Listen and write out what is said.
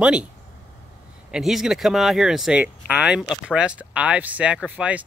Money. And he's going to come out here and say, I'm oppressed, I've sacrificed.